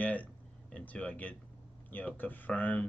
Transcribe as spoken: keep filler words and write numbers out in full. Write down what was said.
Yet until I get, you know, confirmed.